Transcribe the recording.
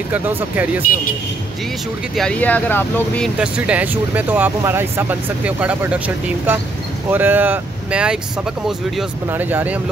करता हूँ सब खैरियत से होंगे जी। शूट की तैयारी है, अगर आप लोग भी इंटरेस्टेड हैं शूट में तो आप हमारा हिस्सा बन सकते हो ओकाड़ा प्रोडक्शन टीम का। और मैं एक सबक आमोज़ वीडियोस बनाने जा रहे हैं हम लोग।